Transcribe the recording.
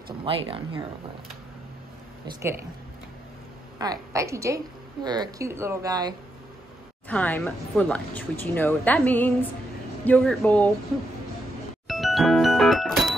Some light on here real quick. Just kidding. All right, bye TJ. You're a cute little guy. Time for lunch, which you know what that means. Yogurt bowl.